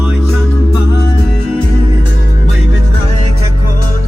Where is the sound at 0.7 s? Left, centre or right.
Centre.